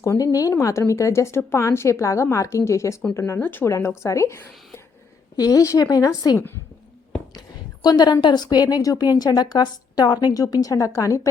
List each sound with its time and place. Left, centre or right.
0.2 s a woman's voice: left
0.6 s a woman's voice: left
3.3 s speech: left
3.7 s speech: left
5.4 s a woman's voice: left
7.9 s a woman's voice: left